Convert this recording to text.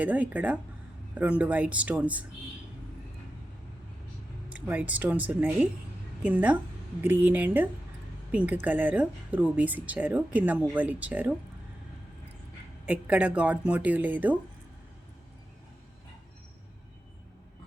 ఏదో ఇక్కడ రెండు వైట్ స్టోన్స్ ఉన్నాయి. కింద green and pink colour rubies ఇచ్చారు. కింద మువ్వలు ఇచ్చారు. ఎక్కడ గాడ్ మోటివ్ లేదు.